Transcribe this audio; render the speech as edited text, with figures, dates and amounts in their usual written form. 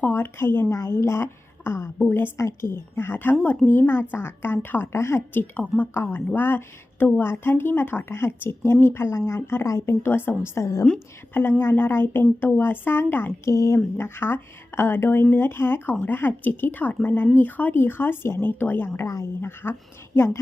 Quartz Kyanite และ Blue Agate นะคะ ทั้งหมดนี้มาจากการถอดรหัสจิตออกมาก่อนว่าตัวท่านที่มาถอดรหัสจิตเนี่ยมีพลังงานอะไรเป็นตัวส่งเสริม พลังงานอะไรเป็นตัวสร้างด่านเกมนะคะ โดยเนื้อแท้ของรหัสจิตที่ถอดมานั้นมีข้อดีข้อเสียในตัวอย่างไรนะคะ อย่าง